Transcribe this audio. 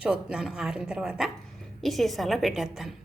చూస్తున్నాను. ఆరిన తర్వాత ఈ సీసాలో పెట్టేస్తాను.